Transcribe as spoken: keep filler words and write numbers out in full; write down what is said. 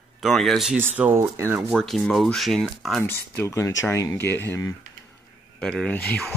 Don't worry, guys, he's still in a working motion. I'm still gonna try and get him better than he